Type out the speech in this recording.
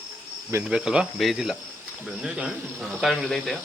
ಬೆಂದ್ಬೇಕಲ್ವಾ? ಬೇಯ್ದಿಲ್ಲ. ಉಪ್ಪು ಖಾರ ಹಿಡ್ದೈತೆ.